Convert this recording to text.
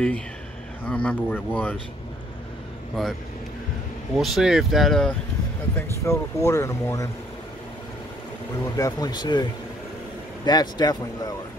I don't remember what it was, but we'll see if that thing's filled with water in the morning. We will definitely see. That's definitely lower.